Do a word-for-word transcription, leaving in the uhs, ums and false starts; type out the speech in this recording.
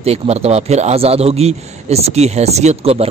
एक मरतबा फिर आज़ाद होगी, इसकी हैसियत को।